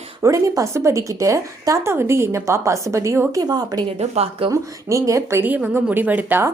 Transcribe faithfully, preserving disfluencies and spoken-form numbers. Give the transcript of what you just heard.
உடனே பசுபதி கிட்ட தாத்தா வந்து என்னப்பா பசுபதி ஓகேவா அப்படிங்கிறத பார்க்கும். நீங்க பெரியவங்க முடிவெடுத்தா.